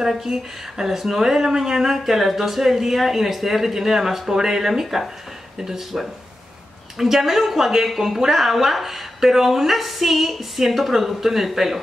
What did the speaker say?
Aquí a las 9 de la mañana que a las 12 del día y me esté derritiendo la más pobre de la mica. Entonces, bueno, ya me lo enjuagué con pura agua, pero aún así siento producto en el pelo.